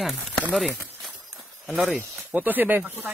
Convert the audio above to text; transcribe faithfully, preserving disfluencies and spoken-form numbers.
Kendori. Kendori. Putus sih, Be.